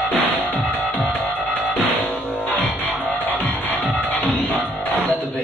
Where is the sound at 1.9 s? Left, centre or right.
Left.